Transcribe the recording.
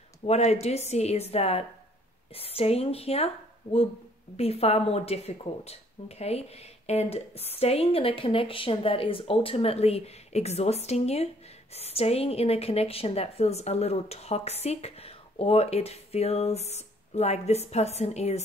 What I do see is that staying here will be far more difficult, okay? And staying in a connection that is ultimately exhausting you, staying in a connection that feels a little toxic, or it feels like this person is